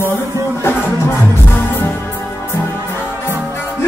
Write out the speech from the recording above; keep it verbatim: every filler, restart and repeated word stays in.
California.